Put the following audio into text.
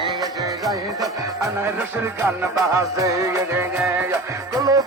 আনারসের গান বাজে।